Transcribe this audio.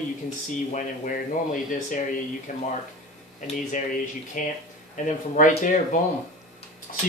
You can see when and where. Normally this area you can mark, and these areas you can't. And then from right there, boom. So